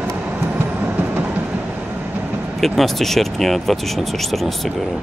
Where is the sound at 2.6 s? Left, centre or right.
Centre.